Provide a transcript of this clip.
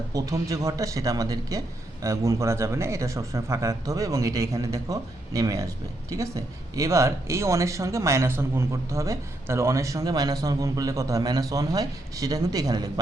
প্রথম যে ঘরটা সেটা আমাদেরকে গুণ করা যাবে না, এটা সবসময় ফাঁকা রাখতে হবে এবং এটা এখানে দেখো নেমে আসবে, ঠিক আছে। এবার এই ওয়ানের সঙ্গে -1 গুণ করতে হবে, তাহলে ওয়ানের সঙ্গে -1 গুণ করলে কত হয়? -1 হয়, সেটা কিন্তু এখানে লিখবো।